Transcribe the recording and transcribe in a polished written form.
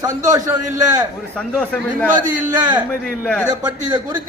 சந்தோஷம் இல்ல, ஒரு சந்தோஷம் இல்ல, நிம்மதி இல்ல, நிம்மதி இல்ல. இதை குறித்து.